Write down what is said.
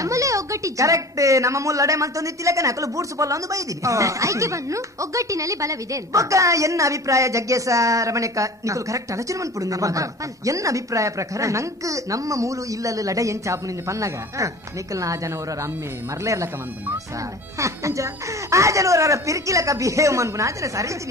ನಮ್ಮಲ್ಲೇ ಒಗ್ಗಟ್ಟಿದ್ದ. ಕರೆಕ್ಟ್, ನಮ್ಮ ಮೂಲ ಲಡೆ ಮಲ್ತೊಂದಿತ್ತಿಲಕ ನಕಲು ಬೂಡ್ಸು ಪಲ್ಲ ಒಂದು ಬೈದಿನಿ. ಆಯ್ಕೆ ಬನ್ನು ಒಗ್ಗಟ್ಟಿನಲ್ಲಿ ಬಲವಿದೆ. ಬೊಕ್ಕ ಎನ್ನ ಅಭಿಪ್ರಾಯ ಜಗ್ಗೇಸ ರಮಣಿಕ ನಿಕುಲು ಕರೆಕ್ಟ್ ಆಲೋಚನೆ ಮನ್ಪುಡು. ಎನ್ನ ಅಭಿಪ್ರಾಯ ಪ್ರಕಾರ ನಂಕ್ ನಮ್ಮ ಮೂಲು ಇಲ್ಲಲ್ಲಿ ಲಡೆ ಎಂಚಾಪು ನಿಂದ ಪನ್ನಗ ನಿಕಲ್ನ ಆ ಜನವರ ಅಮ್ಮೆ ಮರ್ಲೇರ್ಲಕ ಮನ್ಪುಂಡ. ಆ ಜನವರ ಪಿರ್ಕಿಲಕ ಬಿಹೇವ್ ಮನ್ಪುನ ಆ ಜನ ಸರಿ.